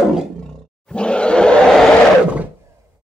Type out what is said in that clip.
(no speech)